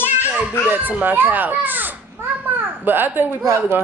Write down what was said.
You can't do that to my couch. But I think we probably gonna